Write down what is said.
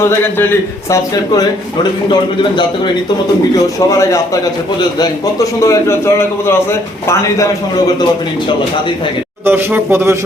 দেখেন, চ্যানেলটি সাবস্ক্রাইব করে নোটিফিকেশনটা অন করে দিবেন, যাতে করে নিত্য নতুন ভিডিও সবার আগে আপনার কাছে পৌঁছে। দেখেন কত সুন্দর একটা চড়া কবুতর আছে, পানির দামে সংগ্রহ করতে পারবেন ইনশাআল্লাহ। সাথেই থাকেন দর্শক। প্রথমে।